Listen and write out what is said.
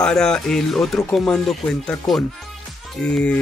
Para el otro comando cuenta con